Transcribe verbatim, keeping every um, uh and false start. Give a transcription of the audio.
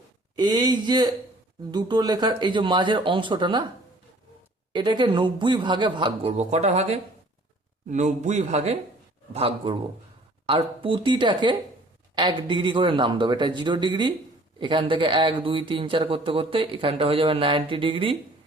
এই যে দুটো লেখার এই যে মাঝের অংশটা না, এটাকে নব্বই ভাগে ভাগ করব। কটা ভাগে? নব্বই ভাগে ভাগ করব। আর প্রতিটাকে এক ডিগ্রি করে নাম দেবো। এটা জিরো ডিগ্রি, এখান থেকে এক দুই তিন চার করতে করতে এখানটা হয়ে যাবে নাইনটি ডিগ্রি।